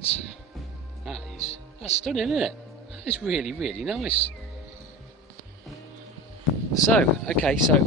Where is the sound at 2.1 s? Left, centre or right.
Centre.